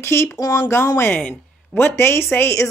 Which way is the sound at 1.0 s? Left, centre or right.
Left.